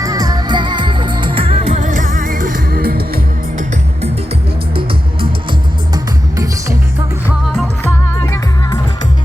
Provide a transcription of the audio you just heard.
That I'm alive. You set my heart on fire.